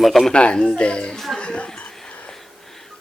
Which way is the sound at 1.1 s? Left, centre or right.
Centre.